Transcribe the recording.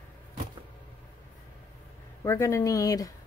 We're going to need